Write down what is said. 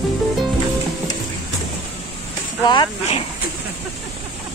What?